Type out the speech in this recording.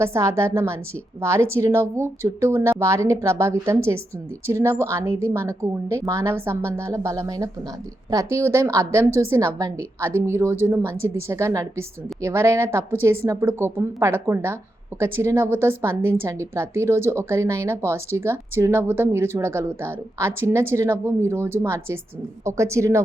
ఒక సాధారణ మనిషి. వారి చిరునవ్వు చుట్టూ ఉన్న వారిని ప్రభావితం చేస్తుంది. చిరునవ్వు అనేది మనకు ఉండే మానవ సంబంధాల బలమైన పునాది. ప్రతి ఉదయం అద్దం చూసి నవ్వండి. అది మీ రోజును మంచి దిశగా నడిపిస్తుంది. ఎవరైనా తప్పు చేసినప్పుడు కోపం పడకుండా ఒక చిరునవ్వుతో స్పందించండి. ప్రతిరోజు ఒకరినైనా పాజిటివ్గా చిరునవ్వుతో మీరు చూడగలుగుతారు. ఆ చిన్న చిరునవ్వు మీ రోజు మార్చేస్తుంది. ఒక చిరునవ్వు.